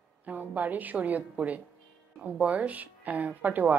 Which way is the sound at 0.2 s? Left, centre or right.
Right.